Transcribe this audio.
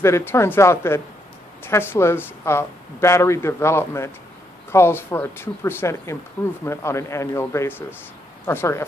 That it turns out that Tesla's battery development calls for a 2% improvement on an annual basis, or sorry, a